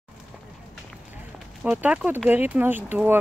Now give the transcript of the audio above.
Вот так вот горит наш двор.